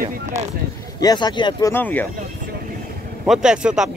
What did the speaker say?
E essa aqui é tua não, Miguel? Quanto é que você tá pedindo?